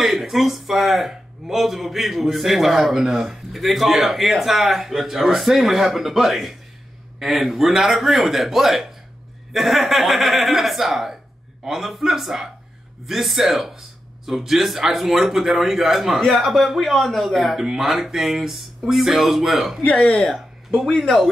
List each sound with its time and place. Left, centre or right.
0.0 s speech: centre
19.8 s speech: left
20.2 s speech: centre